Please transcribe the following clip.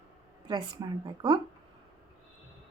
Press ಮಾಡಬೇಕು.